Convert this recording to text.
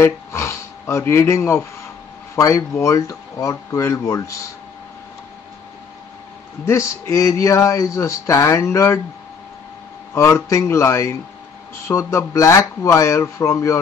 Get a reading of 5 volt or 12 volts. This area is a standard earthing line, so the black wire from your